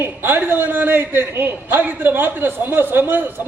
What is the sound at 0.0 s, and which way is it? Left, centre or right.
A man's voice, right.